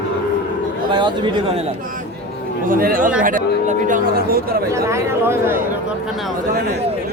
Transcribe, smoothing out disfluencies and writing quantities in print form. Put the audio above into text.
ভাই অত ভিডিও বানালাম, ভিডিও আমরা বহুত করা ভাই। দরকার নাই।